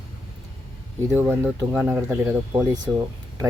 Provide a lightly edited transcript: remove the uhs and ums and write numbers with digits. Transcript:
ಇದು ಬಂದು ತುಂಗಾನಗರದಲ್ಲಿರೋದು ಪೊಲೀಸು.